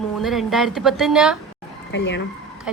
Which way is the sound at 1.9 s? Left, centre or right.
Left.